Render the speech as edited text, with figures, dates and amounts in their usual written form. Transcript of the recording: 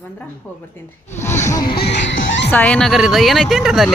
ಬಂದ್ರೆ ಹೋಗಿ ಬರ್ತೀನಿ ರೀ. ಸಾಯಿನಗರ್ ಇದು ಏನೈತೇನ್ರಿ ಅದಲ್ಲಿ?